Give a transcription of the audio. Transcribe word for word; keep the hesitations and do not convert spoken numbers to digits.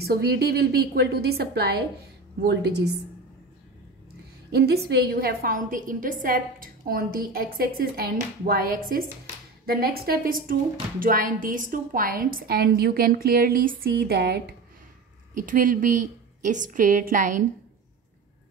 So V D will be equal to the supply voltages. In this way you have found the intercept on the x-axis and y-axis. The next step is to join these two points, and you can clearly see that it will be a straight line.